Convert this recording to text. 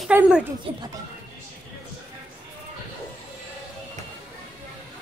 The emergency button.